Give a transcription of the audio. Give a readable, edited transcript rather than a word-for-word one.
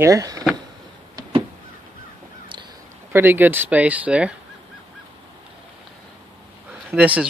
Here. Pretty good space there. This is